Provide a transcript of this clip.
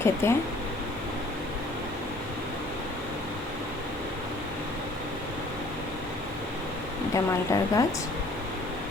খেতে। এটা মালটার গাছ।